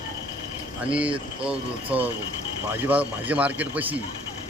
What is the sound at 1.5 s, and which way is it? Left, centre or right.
A man's voice, centre.